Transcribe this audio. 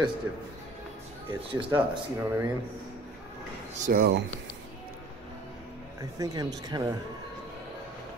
If it's just us, you know what I mean? So I think I'm just kind of